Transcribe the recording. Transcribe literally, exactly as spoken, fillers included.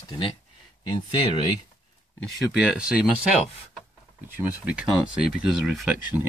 In it, in theory, you should be able to see myself, which you must probably can't see because of the reflection here.